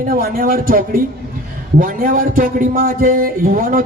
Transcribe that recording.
વાણિયાવાડ ચોકડી, વાણિયાવાડ ચોકડીમાં જે યુવાનો.